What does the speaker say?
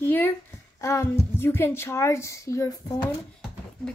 Here, you can charge your phone.